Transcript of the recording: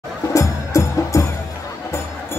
(no speech)